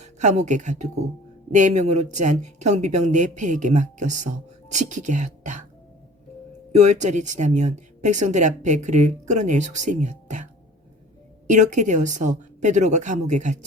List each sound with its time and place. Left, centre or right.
0.0 s speech: right
6.7 s speech: right